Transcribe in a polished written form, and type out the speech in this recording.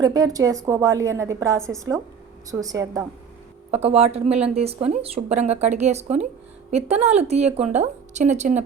Prepare చేసుకోవాలి అన్నది ప్రాసెస్లో చూసేద్దాం. ఒక వాటర్ మిలన్ తీసుకొని శుభ్రంగా కడిగేసుకొని విత్తనాలు తీయకుండా చిన్న చిన్న